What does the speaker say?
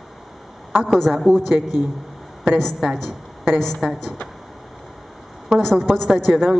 Ako za úteky prestať trestať. Bola som v podstate veľmi